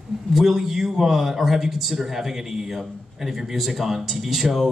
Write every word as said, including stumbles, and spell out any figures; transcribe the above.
Will you, uh, or have you considered having any um, any of your music on T V shows?